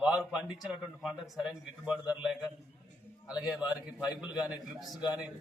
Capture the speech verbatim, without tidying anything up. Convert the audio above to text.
వారు పండించినటువంటి పంటకు సరైన గిట్టుబాటు ధర లేక, అలాగే వారికి పైపులు కానీ డ్రిప్స్ కానీ.